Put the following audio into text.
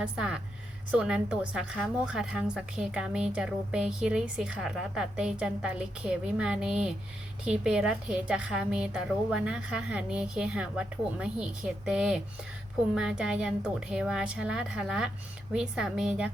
Suṇantu saggamokkhadaṃ. Sagge kāme ca rūpe girisikharataṭe cantalikkhe vimāne, dīpe raṭṭhe ca gāme taruvanagahane gehavatthumhi khette, bhummā cāyantu devā jalathalavisame